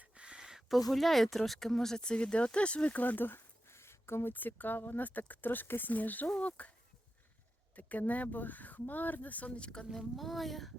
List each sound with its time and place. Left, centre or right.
0.0 s a sound: right
0.7 s speech: centre; by 4.3 s left
4.3 s speech: left
7.8 s speech: left
9.9 s speech: centre